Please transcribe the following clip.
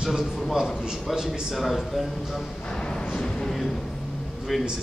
Ще раз по формату кажу, що перші місця грають в преміум кап, відповідно, друге місце.